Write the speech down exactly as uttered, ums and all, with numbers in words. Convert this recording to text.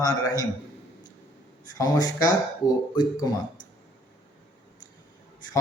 রাহিম। সংস্কার ও ঐক্যমত।